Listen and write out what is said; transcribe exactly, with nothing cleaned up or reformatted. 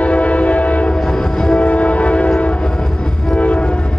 (no speech)